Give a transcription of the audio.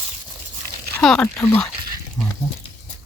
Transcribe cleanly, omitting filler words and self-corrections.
ฮอดแล้วบ่ หอดแล้ว